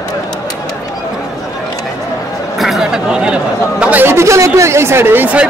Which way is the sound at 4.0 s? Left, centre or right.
Right.